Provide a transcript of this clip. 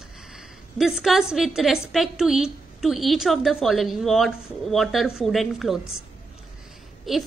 Discuss with respect to each of the following: water, food and clothes. If